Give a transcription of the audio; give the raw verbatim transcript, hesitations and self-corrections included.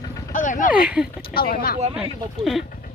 อร่อยมาก อร่อยมาก กลัวมากอยู่บ่ปุ๋ย